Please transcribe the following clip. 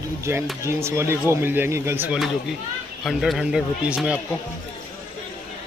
Jeans वाली वो मिल जाएंगी गर्ल्स वाली, जो कि 100 रुपीज़ में आपको।